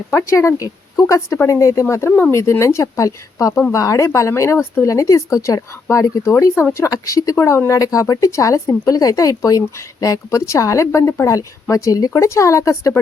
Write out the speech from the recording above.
ఏర్పాటు చేయడానికి ఎక్కువ కష్టపడింది అయితే మాత్రం మా మిథున్ అని చెప్పాలి. పాపం వాడే బలమైన వస్తువులని తీసుకొచ్చాడు. వాడికి తోడు ఈ సంవత్సరం అక్షిత్ కూడా ఉన్నాడు కాబట్టి చాలా సింపుల్గా అయితే అయిపోయింది. లేకపోతే చాలా ఇబ్బంది పడాలి. మా చెల్లి కూడా చాలా కష్టపడింది.